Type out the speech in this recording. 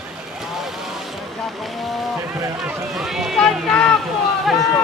Sempre Alessandro.